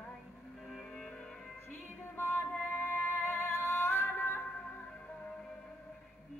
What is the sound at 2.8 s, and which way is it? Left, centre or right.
Music, left.